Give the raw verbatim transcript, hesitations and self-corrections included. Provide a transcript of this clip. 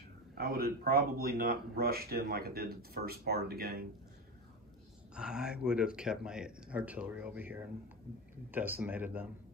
I would have probably not rushed in like I did the first part of the game. I would have kept my artillery over here and decimated them.